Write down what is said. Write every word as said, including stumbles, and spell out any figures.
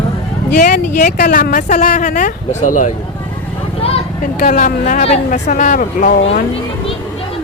ये ये garam masala ฮะนะ मसाला है ये। เป็นกะหล่ำนะคะ เป็นมาซาลาแบบร้อน